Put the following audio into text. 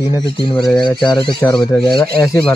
3 है तो 3 भरा जाएगा, 4 है तो 4 भरा जाएगा, ऐसे भर।